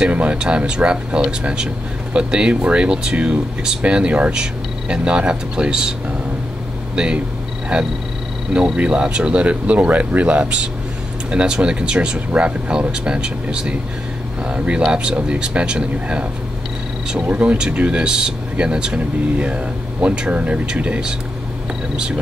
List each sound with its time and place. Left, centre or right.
0.0 s speech: right
7.7 s speech: centre
17.3 s speech: right